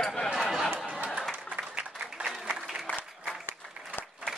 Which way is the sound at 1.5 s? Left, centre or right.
Right.